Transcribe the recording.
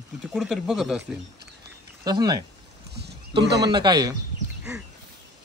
ते कुठंतरी बघत असते. तसं नाही, तुमचं म्हणणं काय आहे?